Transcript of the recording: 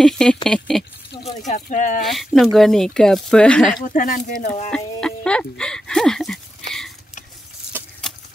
Nunggu gabah. Nunggoni gabah. Nek kudanan ben wae.